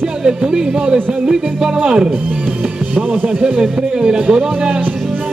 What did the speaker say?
Del Turismo de San Luis del Palomar. Vamos a hacer la entrega de la corona.